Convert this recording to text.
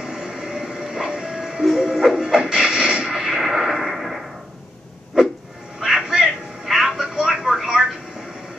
That's it! Have the Clockwork Heart!